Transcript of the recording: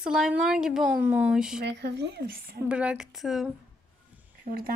Slime'lar gibi olmuş. Bırakabilir misin? Bıraktım. Şuradan.